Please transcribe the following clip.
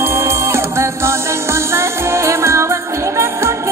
เมื่อก่อนเป็นคนแสนดีมาวันนี้เป็นคน